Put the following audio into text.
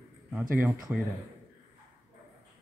然后这个用推的。